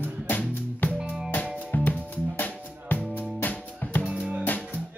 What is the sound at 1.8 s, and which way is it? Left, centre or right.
Music, left.